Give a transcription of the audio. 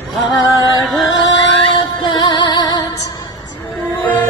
Part of that.